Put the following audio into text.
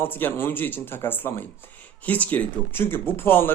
Altıgen oyuncu için takaslamayın. Hiç gerek yok. Çünkü bu puanları